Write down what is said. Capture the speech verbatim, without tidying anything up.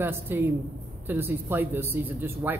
Best team Tennessee's played this season, just right.